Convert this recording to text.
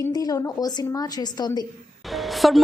హిందీలోనూ ఓ cinema చేస్తోంది. For